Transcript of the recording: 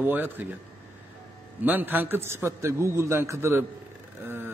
Rivoyat qilgan. Man tanqid sifatida Google'dan qidirib.